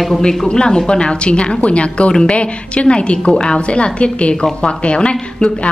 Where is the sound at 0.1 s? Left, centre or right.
Centre.